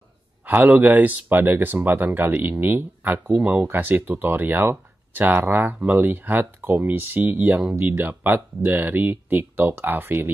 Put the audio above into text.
Halo guys, pada kesempatan kali ini aku mau kasih tutorial cara melihat komisi yang didapat dari TikTok Affiliate.